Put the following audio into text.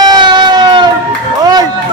Oy!